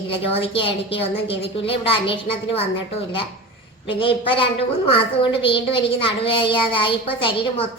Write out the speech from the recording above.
ചോദിക്കുക എടുക്കുകയോ ഒന്നും ചെയ്തിട്ടില്ല. ഇവിടെ അന്വേഷണത്തിന് വന്നിട്ടുമില്ല. പിന്നെ ഇപ്പം 2-3 മാസം കൊണ്ട് വീണ്ടും എനിക്ക് നടുവയ്യാതായി. ഇപ്പം ശരീരം മൊത്തം.